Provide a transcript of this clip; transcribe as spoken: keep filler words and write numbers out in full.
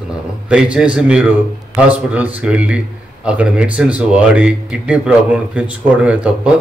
దయచేసి మీరు హాస్పిటల్స్కి వెళ్ళి అక్కడ మెడిసిన్స్ వాడి కిడ్నీ ప్రాబ్లం పెంచుకోవడమే తప్ప.